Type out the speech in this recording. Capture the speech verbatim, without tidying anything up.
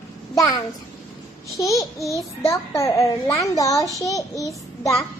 Dance. She is Doctor Orlando. She is the